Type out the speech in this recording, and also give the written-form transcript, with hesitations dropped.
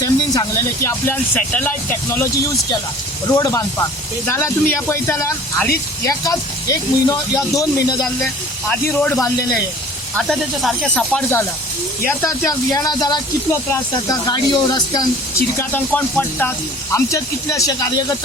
असेंब्लीन सांगलेलें की आपल्यान satellite technology use केला रोड बांदपाक. जाल्यार तुमी हे पळयतल्यान हालींच एकाच एक म्हयनो या 2 म्हयने जाल्ले आदी रोड बांदलेले हे, आतां तेचे सारके सपाट जाला. येता त्या येना जाल्यार कितलो त्रास जाता, गाडयो रस्त्यान शिरकातान कोण पडटात. आमचे कितलेशे कार्यकर्ते.